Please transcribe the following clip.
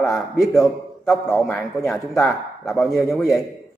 Là biết được tốc độ mạng của nhà chúng ta là bao nhiêu nha quý vị.